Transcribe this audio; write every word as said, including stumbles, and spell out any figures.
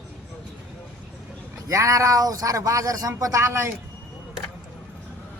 या ना राव, सारं बाजार संपत आलाय.